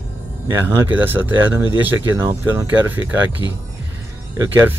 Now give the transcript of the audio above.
Me arranque dessa terra, não me deixe aqui não, porque eu não quero ficar aqui. Eu quero